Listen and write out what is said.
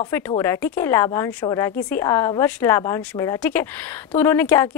Profit हो रहा है, ठीक है, लाभांश हो रहा है, किसी वर्ष लाभांश मिला, ठीक है, तो उन्होंने क्या किया?